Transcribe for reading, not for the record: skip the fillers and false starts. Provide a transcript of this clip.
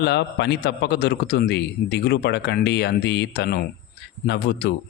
పని తప్పక దొరుకుతుంది, దిగులు పడకండి అంది తను నవ్వుతూ.